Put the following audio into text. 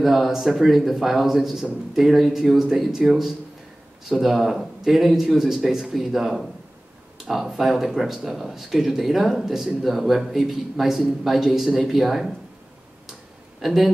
Separating the files into some data utils, date utils. So the data utils is basically the file that grabs the scheduled data that's in the web API, MyJSON API. And then